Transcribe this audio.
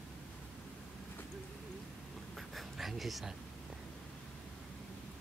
Kurang.